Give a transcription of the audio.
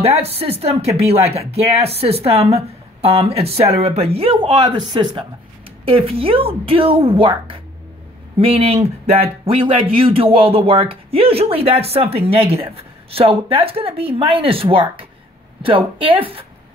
That system could be like a gas system, etc. But you are the system. If you do work, meaning that we let you do all the work, usually that's something negative. So that's going to be minus work. So if